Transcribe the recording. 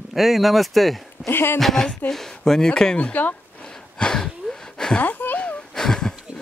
Hey, namaste. Namaste. When you came.